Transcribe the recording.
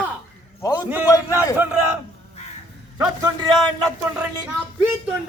நீ என்ன சொல்ற? சொல்றியா? என்ன சொல்ற நீ? நான் பீ.